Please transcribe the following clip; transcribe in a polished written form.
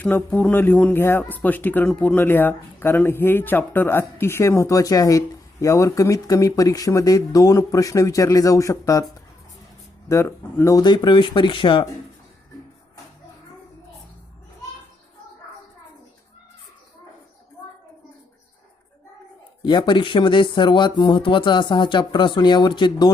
पूर्ण लिहून घ्या, स्पष्टीकरण पूर्ण लिहा, कारण हे चॅप्टर अतिशय महत्त्वाचे आहेत. यावर कमीत कमी परीक्षेमध्ये 2 प्रश्न विचारले जाऊ शकतात. तर नवोदय प्रवेश परीक्षा या परीक्षेमध्ये सर्वात महत्त्वाचा असा हा चॅप्टर असून यावरचे 2